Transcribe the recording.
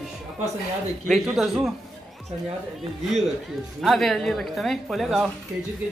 A saneada aqui. Veio tudo azul? Saneada, veio lila aqui, azul. Ah, veio lila aqui também? Pô, legal. Acredito que